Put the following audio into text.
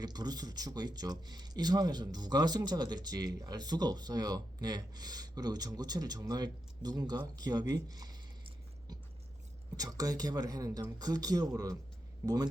브루스를 추고 있죠. 이 상황에서 누가 승자가 될지 알 수가 없어요. 네. 그리고 전고체를 정말 누군가 기업이 저가에 개발을 해낸다면 그 기업으로.